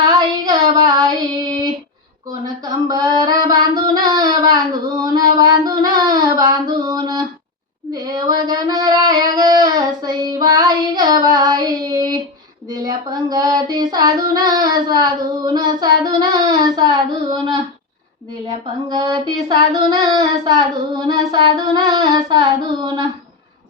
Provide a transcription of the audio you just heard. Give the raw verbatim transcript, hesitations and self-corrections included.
बाई ग बाई. कोण कंबर बांधून बांधून बांधून बांधून देव गणराया ग सई बाई ग बाई. दिल्या पंगती साधून साधून साधून साधून, दिल्या पंगती साधून साधून साधून साधून.